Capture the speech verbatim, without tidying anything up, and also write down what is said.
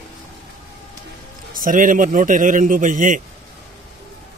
Survey number నూట ఇరవై రెండు బై ఏ.